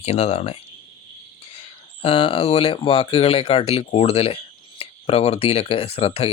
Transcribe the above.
ക്കുന്നതാണ്. അതുപോലെ വാക്കുകളെക്കാട്ടിൽ കൂടുതൽ പ്രവൃത്തിയിലൊക്കെ ശ്രദ്ധ.